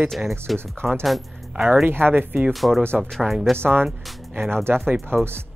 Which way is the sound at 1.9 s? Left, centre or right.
Right.